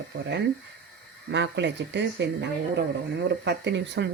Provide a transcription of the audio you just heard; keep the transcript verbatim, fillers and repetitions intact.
போகிறேன். மா குழைச்சிட்டு இப்போ நாங்கள் ஊற விடணும். ஒரு பத்து நிமிஷம்.